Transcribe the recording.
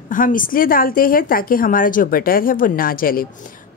हम इसलिए डालते हैं ताकि हमारा जो बटर है वो ना जले।